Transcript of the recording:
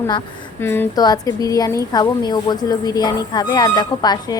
না। তো আজকে বিরিয়ানিই খাবো, মেয়েও বলছিল বিরিয়ানি খাবে। আর দেখো পাশে।